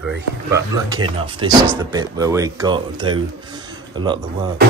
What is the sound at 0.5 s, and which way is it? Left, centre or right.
Speech, centre.